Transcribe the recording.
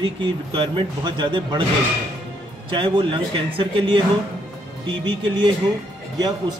की रिक्वायरमेंट बहुत ज़्यादा बढ़ गई है, चाहे वो लंग कैंसर के लिए हो, टीबी के लिए हो या उस।